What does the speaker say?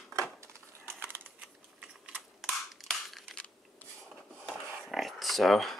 Right, so